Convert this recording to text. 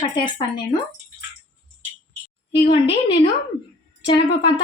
పట్టేస్తాను నేను. ఇదిగోండి, నేను శనగపప్పు అంతా.